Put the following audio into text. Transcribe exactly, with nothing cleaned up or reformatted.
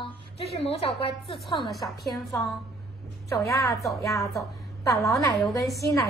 这是萌小乖自创的小偏方，走呀走呀走，把老奶油跟新奶。